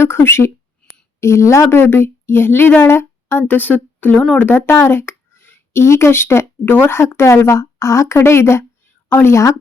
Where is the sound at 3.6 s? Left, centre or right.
Left.